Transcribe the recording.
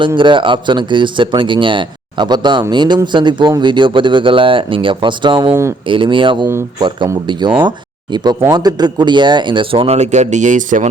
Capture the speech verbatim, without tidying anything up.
ஆப்ஷனுக்கு செட் பண்ணிக்கோங்க. அப்போ தான் மீண்டும் சந்திப்போம் வீடியோ பதிவுகளை நீங்கள் ஃபஸ்ட்டாகவும் எளிமையாகவும் பார்க்க முடியும். இப்போ பார்த்துட்டு இருக்கக்கூடிய இந்த சோனாலிகா டிஐ செவன்.